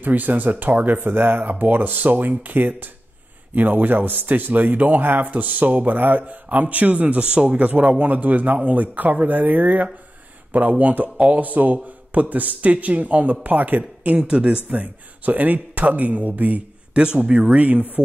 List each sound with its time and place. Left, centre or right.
0.0 s speech: right
14.2 s speech: right
14.7 s speech: right
16.9 s speech: centre